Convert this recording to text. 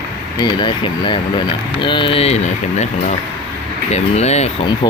นี่ได้เข็มแรกมาด้วยนะเฮ้ยไหนเข็มแรกของเรา เข็มแรกของผม